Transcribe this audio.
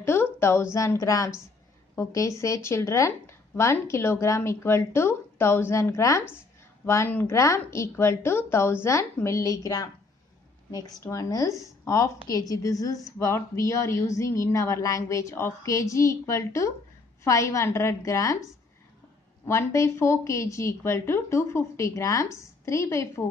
To 1000 grams. Okay, say children, 1 kilogram equal to 1000 grams, 1 gram equal to 1000 milligram. Next one is half kg. This is what we are using in our language. Half kg equal to 500 grams, 1 by 4 kg equal to 250 grams, 3 by 4.